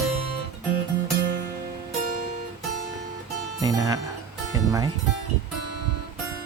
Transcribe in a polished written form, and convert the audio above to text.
นี่นะฮะ เห็นไหม